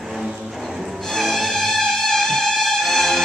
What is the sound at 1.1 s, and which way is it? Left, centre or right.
Music, centre.